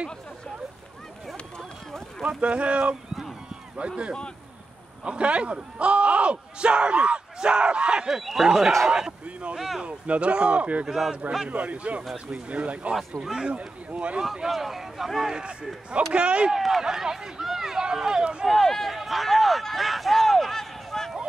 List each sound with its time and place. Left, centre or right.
2.2 s speech: right
5.0 s speech: right
9.8 s speech: right
10.9 s speech: centre
11.4 s speech: right
13.2 s speech: centre
13.6 s speech: right
14.5 s speech: centre
16.1 s speech: right
16.5 s speech: centre
18.4 s a sound: centre